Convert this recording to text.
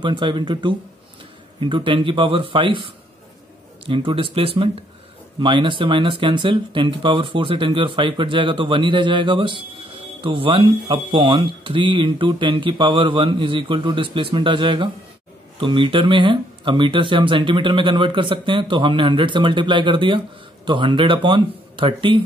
5 into 2 into 10 की power 5 into displacement, minus से minus cancel, 10 की पावर 4 से 10 की पावर 5 कट जाएगा तो 1 ही रह जाएगा बस। तो 1 upon 3 into 10 की power 1 is equal to displacement आ जाएगा। तो मीटर में है, अब मीटर से हम सेंटीमीटर में कन्वर्ट कर सकते हैं, तो हमने 100 से मल्टीप्लाई कर दिया तो 100 अपॉन 30।